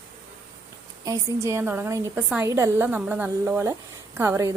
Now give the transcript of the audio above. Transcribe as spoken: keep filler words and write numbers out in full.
Icing ചെയ്യാൻ തുടങ്ങണം. ഇനിയിപ്പോൾ സൈഡെല്ലാം നമ്മൾ നല്ലപോലെ കവർ ചെയ്ത്.